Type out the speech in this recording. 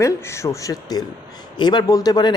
ml সর্ষের তেল। এবার বলতে পারেন।